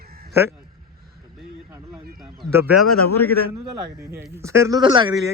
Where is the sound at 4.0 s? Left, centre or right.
Centre.